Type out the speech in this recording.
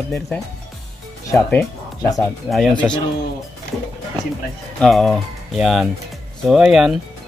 Order sir? Shopee? Lazada. Ayun, so, Pero same price. Oo, yan. So ayan.